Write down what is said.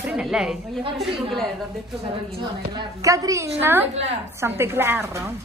Catherine è lei. Claire, ha detto Catherine. Catherine? Chantecler.